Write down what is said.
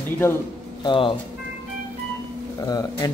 Needle.